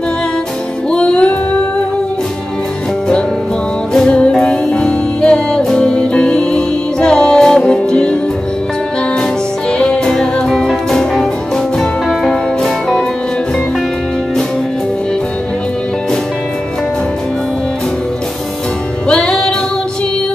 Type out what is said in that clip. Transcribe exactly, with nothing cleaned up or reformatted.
My world from all the realities I would do to myself. Why don't you?